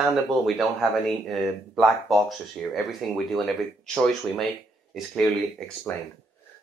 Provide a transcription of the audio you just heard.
We don't have any black boxes here. Everything we do and every choice we make is clearly explained.